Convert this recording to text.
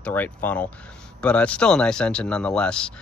the right funnel. But it's still a nice engine nonetheless.